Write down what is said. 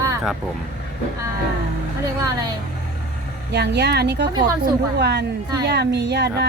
ครับผม เขาเรียกว่าอะไร อย่างย่านี่ก็ขอบคุณทุกวันที่ย่ามีย่าได้